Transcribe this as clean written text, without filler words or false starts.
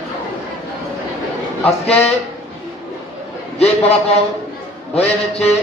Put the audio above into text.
আজকে যে ফলাফল বয়ে এনেছে।